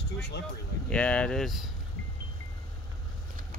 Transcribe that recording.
Too slippery, like. Yeah, it is.